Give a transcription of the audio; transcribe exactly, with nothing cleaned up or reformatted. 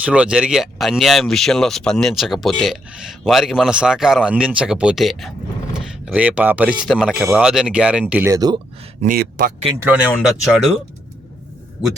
లో జరిగే అన్యాయం విషయంలో స్పందించకపోతే, వారికి మన సహకారం అందించకపోతే రేపు ఆ పరిస్థితి మనకి రాదని గ్యారంటీ లేదు. నీ పక్కింట్లోనే ఉండొచ్చాడు. గుర్తు.